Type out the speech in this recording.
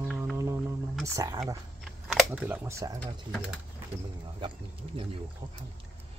Nó xả ra, nó tự động nó xả ra thì mình gặp rất là nhiều khó khăn.